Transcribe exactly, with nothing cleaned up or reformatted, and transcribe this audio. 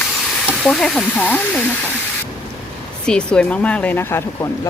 คั่วให้หอมๆเลยนะคะ สีสวยมากๆเลยนะคะทุกคน